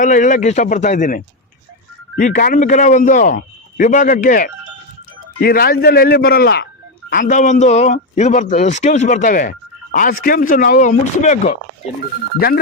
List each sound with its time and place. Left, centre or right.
0.0 s speech: left